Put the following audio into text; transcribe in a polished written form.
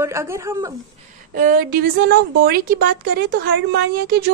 और अगर हम division of body की बात करें तो हर्डमानिया के जो